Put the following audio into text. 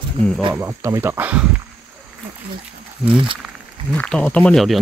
うん、あ、また見た。うん。たまにあるやん。